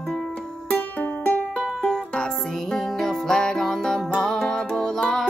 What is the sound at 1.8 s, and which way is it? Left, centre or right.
Music, centre.